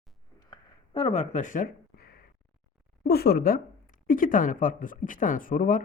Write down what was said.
Merhaba arkadaşlar. Bu soruda iki tane soru var.